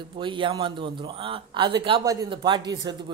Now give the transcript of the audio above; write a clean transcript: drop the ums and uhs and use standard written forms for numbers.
போய் ஏமாந்து வந்துடும். அதை காப்பாற்றி இந்த பாட்டியும் செத்து.